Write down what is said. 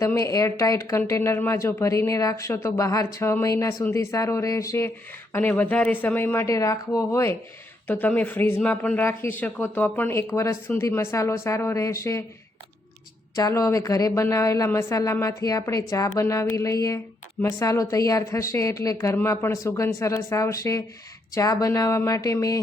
તમે એરટાઇટ કન્ટેનરમાં જો ભરીને રાખશો તો બહાર 6 મહિના સુધી સારો રહેશે અને વધારે સમય માટે રાખવો હોય તો તમે ફ્રીજમાં પણ રાખી શકો, તો પણ એક વર્ષ સુધી મસાલો સારો રહેશે. ચાલો, હવે ઘરે બનાવેલા મસાલામાંથી આપણે ચા બનાવી લઈએ. મસાલો તૈયાર થશે એટલે ઘરમાં પણ સુગંધ સરસ આવશે. ચા બનાવવા માટે મેં